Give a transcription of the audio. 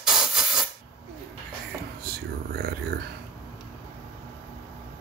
Let's see where we're at here.